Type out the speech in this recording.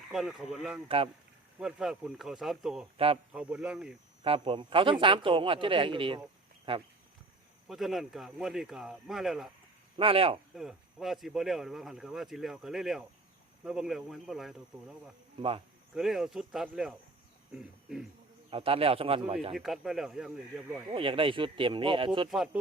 ก่อนเขาบนล่าง ครับ งวดฟากผุนเขาสามตัว ครับ เขาบนล่างอีก ครับผม เขาทั้งสามตัวงวดที่แรกอีดีครับ เพราะฉะนั้นก็งวดนี้ก็มาแล้วล่ะ มาแล้ว เออ ว่าสิบ่แล้วว่าหันก็ว่าสิแล้วก็เลยแล้ว มาเบิ่งแล้วมันบ่หลายตัวแล้วว่า บ่ ก็เลยเอาสุดตัดแล้ว เอาตัดแล้วสังกันบ่อาจารย์ สุดนี้ที่กัดมาแล้วอย่างเรียบร้อย โอ้ อยากได้ชุดเต็มนี่ พอปุ๊บ ชุด ฟาดปุ๊บ